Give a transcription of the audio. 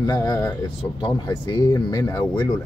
السلطان حسين من أوله.